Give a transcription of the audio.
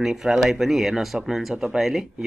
नेफ्रालाई पनि हेर्न सक्नुहुन्छ तपाईँले।